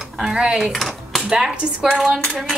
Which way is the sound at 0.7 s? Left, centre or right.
Centre.